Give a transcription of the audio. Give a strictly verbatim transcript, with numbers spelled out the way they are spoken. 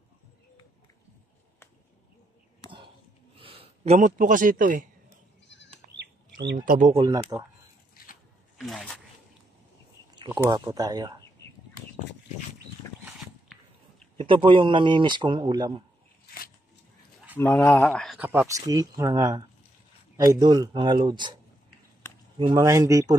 Gamot po kasi ito eh. Yung tabukol na to. Yan. Kukuha po tayo. Ito po yung namimiss kong ulam. Mga kapapski, mga idol, mga loads. Yung mga hindi po